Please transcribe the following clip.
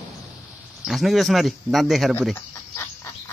हाँस्नु कि बेसमारी दाँत देखाएर पुरै।